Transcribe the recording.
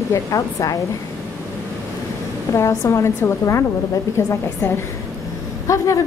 To get outside, but I also wanted to look around a little bit because, like I said, I've never